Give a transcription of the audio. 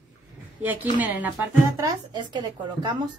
Y aquí miren, en la parte de atrás es que le colocamos.